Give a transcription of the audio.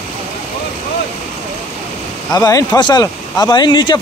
अब आइन फसल, अब आइन नीचे।